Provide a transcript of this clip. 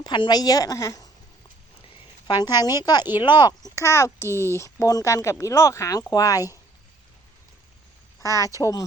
พันธุ์ไว้เยอะนะคะ ฝั่งทางนี้ก็อีลอกข้าวกี่ปนกันกับอีลอกหางควาย พาชม